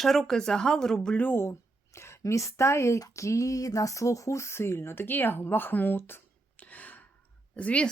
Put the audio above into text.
Широкий загал роблю міста, які на слуху сильно, такі як Бахмут. Звісно,